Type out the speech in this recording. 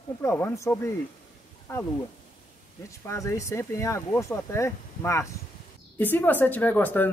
Comprovando sobre a lua. A gente faz aí sempre em agosto até março. E se você estiver gostando